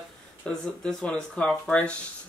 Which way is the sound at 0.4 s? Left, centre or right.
Centre.